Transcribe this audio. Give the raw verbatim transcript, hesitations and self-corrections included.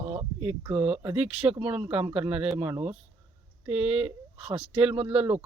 एक अधीक्षक म्हणून काम करणारे माणूस ते हॉस्टेलमधलं लोक.